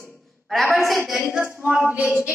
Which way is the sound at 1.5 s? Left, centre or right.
Right.